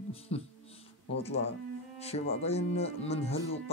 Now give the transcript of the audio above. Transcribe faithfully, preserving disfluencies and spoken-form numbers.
وطلع شي بعضين من هل.